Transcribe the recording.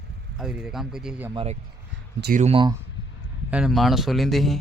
આવી રીતે કામ કરીએ છીએ. અમારે જીરુમાં એને માણસો લીંદી.